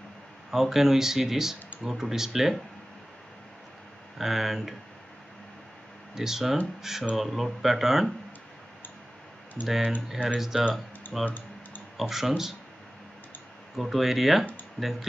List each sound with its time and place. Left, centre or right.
0.5 s speech: centre
4.2 s speech: centre
6.1 s speech: centre
9.6 s speech: left
10.5 s speech: centre
11.2 s typing: left
12.0 s speech: centre
13.7 s speech: centre